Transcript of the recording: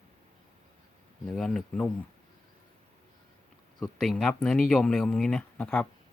เนื้อหนึกนุ่ม สุดติ่งครับ เนื้อนิยมเลยตรงนี้นะครับ